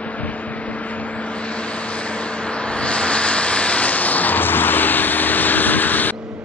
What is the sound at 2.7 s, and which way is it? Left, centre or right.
Vehicle, left.